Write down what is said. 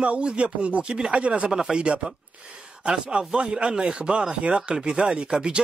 Maudhi yapunguke. Ibn Hajar anasema na faida hapa, anasema adh-dhahir anna ikhbara Hiraql bidhalika.